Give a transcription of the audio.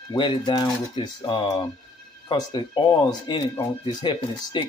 Wet it down with this, cause the oils in it on this helping it stick.